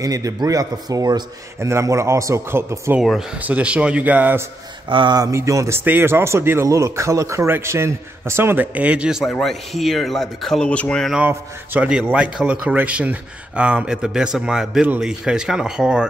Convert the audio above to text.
Any debris off the floors, and then I'm going to also coat the floor. So just showing you guys me doing the stairs. I also did a little color correction on some of the edges, like right here, like the color was wearing off. So I did light color correction at the best of my ability, because it's kind of hard.